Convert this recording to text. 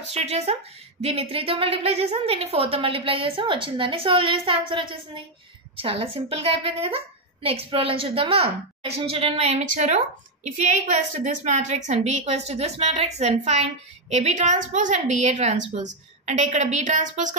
Substitute చేసాం, దీన్ని 3తో multiply చేసాం, దీన్ని 4తో మల్టిప్లై చేసాం, వచ్చిందాన్ని సాల్వ్ చేస్తే ఆన్సర్ వచ్చేసింది. చాలా సింపుల్గా అయిపోయింది కదా. నెక్స్ట్ ప్రాబ్లం చూద్దామా? క్వశ్చన్ చూడండి, ఏమిచ్చారు? If A equals to this matrix and B equals to this matrix, then find AB transpose and BA transpose. అంటే ఇక్కడ B transpose.